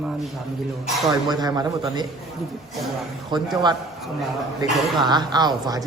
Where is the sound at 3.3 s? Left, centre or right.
Centre.